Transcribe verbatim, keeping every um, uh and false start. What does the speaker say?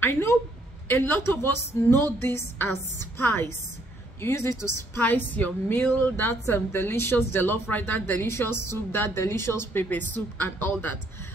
I know a lot of us know this as spice. You use it to spice your meal, that um, delicious jollof rice, that delicious soup, that delicious pepper soup and all that.